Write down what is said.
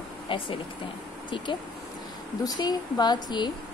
ऐसे लिखते हैं, ठीक है। दूसरी बात ये।